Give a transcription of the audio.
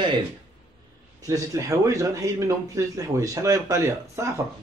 ثلاثة الحوايج غنحيد منهم ثلاثة الحوايج، شحال غيبقى ليا؟ صفر.